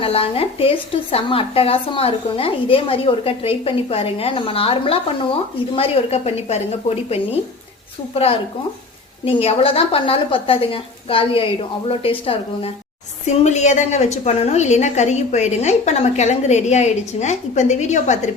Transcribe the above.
பண்ணலாங்க. டேஸ்ட்டு செம்ம அட்டகாசமாக இருக்குங்க. இதே மாதிரி ஒருக்கா ட்ரை பண்ணி பாருங்கள். நம்ம நார்மலாக பண்ணுவோம், இது மாதிரி ஒருக்கா பண்ணி பாருங்கள். பொடி பண்ணி சூப்பராக இருக்கும். நீங்கள் எவ்வளோ தான் பண்ணாலும் பத்தாதுங்க, காலி ஆகிடும். அவ்வளோ டேஸ்ட்டாக இருக்குங்க. சிம்மிலேயே தாங்க வச்சு பண்ணணும், இல்லைன்னா கருகி போயிடுங்க. இப்போ நம்ம கிழங்கு ரெடி ஆகிடுச்சுங்க. இப்போ இந்த வீடியோ பார்த்துருப்பீங்க.